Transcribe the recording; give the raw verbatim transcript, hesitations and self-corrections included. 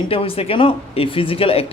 হয়েছে কেন? এই ফিজিক্যাল।